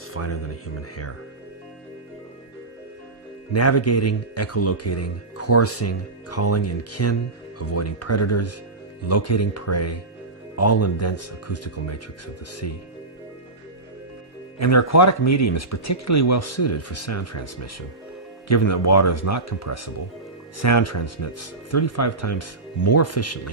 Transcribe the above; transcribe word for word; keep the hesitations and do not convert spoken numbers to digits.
Finer than a human hair. Navigating, echolocating, chorusing, calling in kin, avoiding predators, locating prey, all in dense acoustical matrix of the sea. And their aquatic medium is particularly well suited for sound transmission. Given that water is not compressible, sound transmits thirty-five times more efficiently.